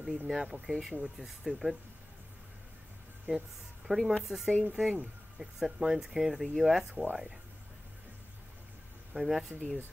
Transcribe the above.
Need an application, which is stupid. It's pretty much the same thing, except mine's Canada US wide. My messaging is